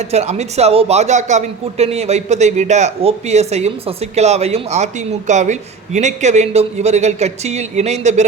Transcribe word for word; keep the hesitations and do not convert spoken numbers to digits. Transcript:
அமைச்சர் அமித்ஷாவோ பாஜகவின் கூட்டணி வைப்பதை விட ஓ. பி. எஸ்.யையும் சசிகலாவையும் அதிமுகவில் இணைக்க வேண்டும். இவர்கள் கட்சியில் இணைந்த பிறகு.